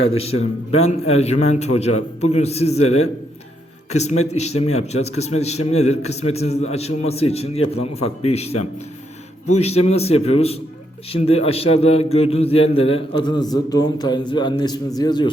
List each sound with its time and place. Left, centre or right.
0.1 s a man's voice: left
0.3 s speech: left
0.9 s a man's voice: left
3.8 s a man's voice: left